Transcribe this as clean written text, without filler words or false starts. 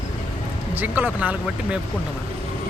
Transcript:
జింకలు ఒక 4 బట్టి మేపుకుంటున్నా.